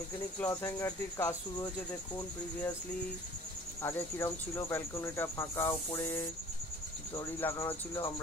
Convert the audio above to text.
Balcony cloth হ্যাঙ্গারটির কাজ শুরু হয়েছে। দেখুন, প্রিভিয়াসলি আগে কিরম ছিল ব্যালকনিটা, ফাঁকা, উপরে দড়ি লাগানো ছিল। আমরা।